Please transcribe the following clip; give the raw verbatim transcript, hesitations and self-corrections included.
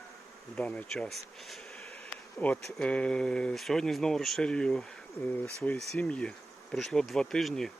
В даний час. От, е, сьогодні знову розширюю е, свої сім'ї. Пройшло два тижні.